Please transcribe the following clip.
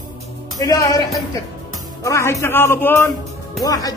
إلهي رحمتك. راح يتغالبون واحد.